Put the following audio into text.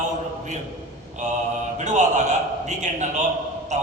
ಬಿಡುವಾದಾಗ ವೀಕೆಂಡ್ನಲ್ಲೋ ತಾವು.